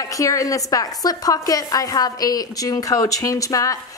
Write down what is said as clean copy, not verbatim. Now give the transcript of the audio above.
Back here in this back slip pocket, I have a Joonko change mat.